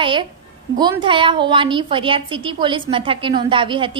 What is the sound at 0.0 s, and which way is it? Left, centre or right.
A woman's voice, centre.